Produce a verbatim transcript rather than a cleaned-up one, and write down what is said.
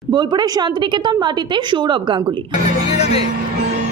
বোলপুরের শান্তিনিকেতন মাটিতে সৌরভ গাঙ্গুলি।